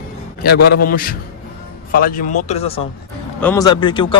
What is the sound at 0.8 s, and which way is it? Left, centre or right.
A man's voice, left.